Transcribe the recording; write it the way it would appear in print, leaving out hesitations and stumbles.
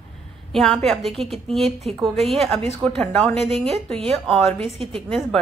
यहाँ पे आप देखिए कितनी ये थिक हो गई है। अब इसको ठंडा होने देंगे तो ये और भी इसकी थिकनेस बढ़।